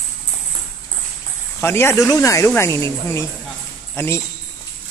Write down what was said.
ขออนุญาตดูรูปหน่อยรูปหน่อยนี่ห้องนี้ อันนี้